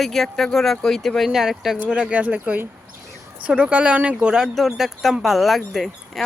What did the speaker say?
একটা ঘোড়া কইতে পারি না, আরেকটা ঘোড়া গেলে কই। ছোটকালে অনেক ঘোড়ার দৌড় দেখতাম, ভাল লাগতে।